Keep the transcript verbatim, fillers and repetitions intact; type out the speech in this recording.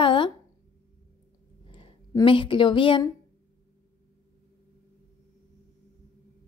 Mezclo bien.